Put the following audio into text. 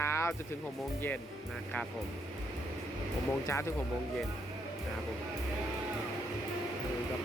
าจนถึง6โมงเย็นนะครับผม6โมงเช้าถึง6โมงเย็นนะครับผม ก็